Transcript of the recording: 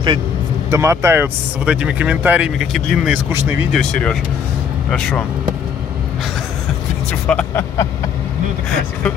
Опять домотают с вот этими комментариями, какие длинные и скучные видео, Сереж. Хорошо. Ну, это классика.